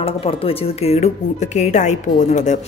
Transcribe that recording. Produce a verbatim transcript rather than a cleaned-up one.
നാളൊക്കെ പുറത്ത് വെച്ചത് കേട് കേടായി പോകുന്നുള്ളത്.